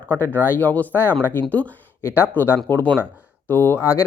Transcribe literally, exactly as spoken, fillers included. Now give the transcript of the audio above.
খটখটে dry অবস্থায় আমরা কিন্তু এটা প্রদান করব না। তো আগের।